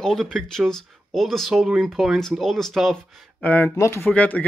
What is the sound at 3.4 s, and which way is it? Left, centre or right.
Speech, left.